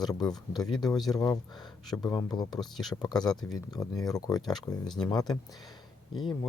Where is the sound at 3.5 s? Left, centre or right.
Centre.